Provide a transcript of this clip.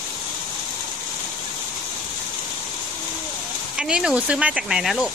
อันนี้หนูซื้อมาจากไหนนะลูก?